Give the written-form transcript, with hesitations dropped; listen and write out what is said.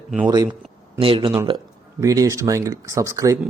നൂറയും നേരിടുന്നുണ്ട്. വീഡിയോ ഇഷ്ടമായെങ്കിൽ സബ്സ്ക്രൈബ്.